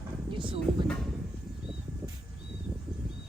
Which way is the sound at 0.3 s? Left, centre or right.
Centre.